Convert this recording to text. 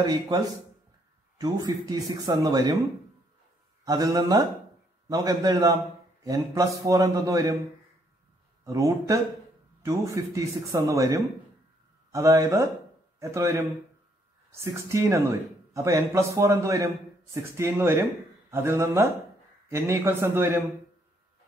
Equals 256 എന്ന് വരും. അതിൽ നിന്ന് നമുക്ക് എന്തെഴുതാം? N plus 4 എന്തെന്ന് വരും? റൂട്ട് 256 എന്ന് വരും. അതായത് എത്ര വരും? 16 എന്ന് വരും. അപ്പൊ n plus 4 എന്ത് വരും? 16 എന്ന് വരും. അതിൽ നിന്ന് n equals എന്ത് വരും?